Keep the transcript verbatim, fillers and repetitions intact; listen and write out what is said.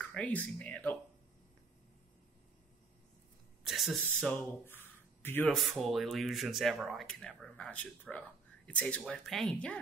Crazy, man. Oh, this is so beautiful illusions ever I can ever imagine, bro. It takes away pain. Yeah.